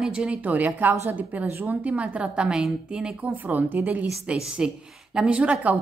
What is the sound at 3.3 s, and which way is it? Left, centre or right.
A woman's voice, right.